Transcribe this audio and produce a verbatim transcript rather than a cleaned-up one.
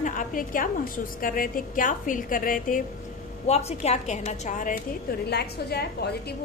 आपके लिए क्या महसूस कर रहे थे, क्या फील कर रहे थे, वो आपसे क्या कहना चाह रहे थे। तो रिलैक्स हो जाए, पॉजिटिव।